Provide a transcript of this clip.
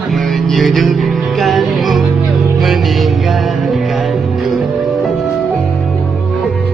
Menyudutkanmu, meninggalkanku.